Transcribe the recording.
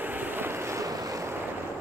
(no speech)